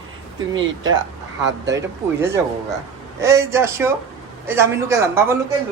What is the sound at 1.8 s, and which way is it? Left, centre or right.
Speech, centre.